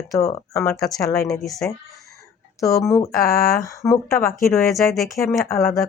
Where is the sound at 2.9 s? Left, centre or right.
Centre.